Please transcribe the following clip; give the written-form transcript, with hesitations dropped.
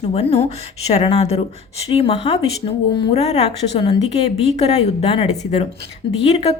ವಿಷ್ಣುವನ್ನು ಶರಣಾದರು. ಶ್ರೀ ಮಹಾವಿಷ್ಣುವು ಮುರ ರಾಕ್ಷಸನೊಂದಿಗೆ ಭೀಕರ ಯುದ್ಧ ನಡೆಸಿದರು. ದೀರ್ಘ.